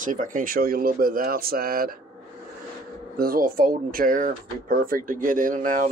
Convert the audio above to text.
See if I can show you a little bit of the outside. This little folding chair be perfect to get in and out.